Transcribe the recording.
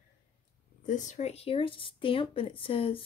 This right here is a stamp and it says